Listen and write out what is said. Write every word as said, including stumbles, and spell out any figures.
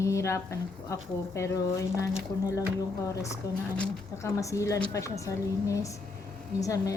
Nahihirapan ko ako, pero inano ko na lang yung oras ko na ano. Saka masilan pa siya sa linis. Minsan may